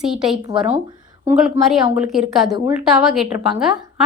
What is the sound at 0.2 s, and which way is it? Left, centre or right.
A woman's voice, centre.